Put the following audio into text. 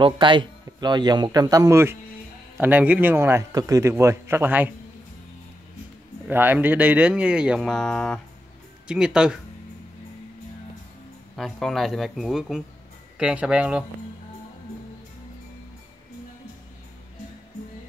Lo cây, lo dòng 180. Anh em ghép những con này cực kỳ tuyệt vời, rất là hay. Rồi em đi đến cái dòng mà 94. Này, con này thì mặt mũi cũng ken sa ben luôn.